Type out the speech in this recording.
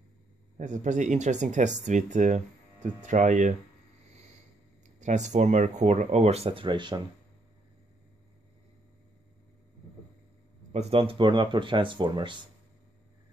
It's a pretty interesting test with to try transformer core oversaturation. But don't burn up your transformers.